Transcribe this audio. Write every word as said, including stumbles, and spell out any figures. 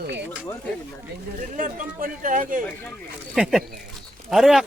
अरे.